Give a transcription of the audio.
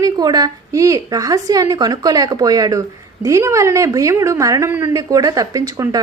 కూడా ఈ రహస్యాన్ని కనుక్కోలేకపోయాడు. దీని వలనే భీముడు మరణం నుండి కూడా తప్పించుకుంటాడు.